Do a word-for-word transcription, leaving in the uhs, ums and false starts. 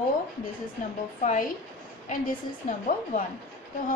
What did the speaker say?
This is number five and this is number one. तो हम।